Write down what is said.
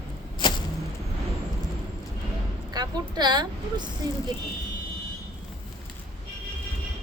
কাপড়টা পুরো সিনথেটিক।